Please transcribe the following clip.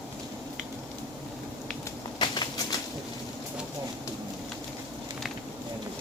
เราก็คุม แม่เหล็ก